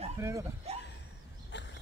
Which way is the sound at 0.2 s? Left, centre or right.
Centre.